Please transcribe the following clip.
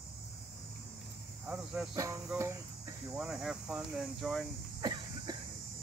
How does that song go? If you want to have fun, then join.